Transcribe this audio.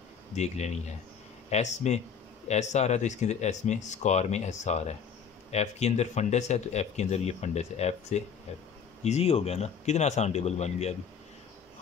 देख लेनी है। एस में एस आ रहा है तो इसके अंदर एस में स्कार में एस आ रहा है। एफ के अंदर फंडस है तो एफ के अंदर ये फंडस है, एफ से एफ। इजी हो गया ना, कितना आसान टेबल बन गया अभी।